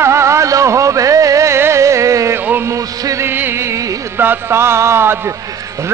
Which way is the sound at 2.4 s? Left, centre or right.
Right.